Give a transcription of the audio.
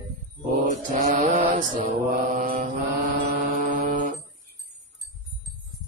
buddhā svāhā.